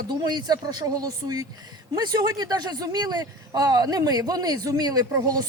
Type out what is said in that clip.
Задумуються, про що голосують. Ми сьогодні навіть зуміли, не ми, вони зуміли проголосувати.